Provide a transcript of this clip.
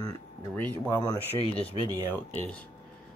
The reason why I want to show you this video is